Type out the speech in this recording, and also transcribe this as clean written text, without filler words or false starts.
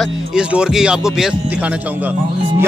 इस डोर की आपको बेस दिखाना चाहूँगा।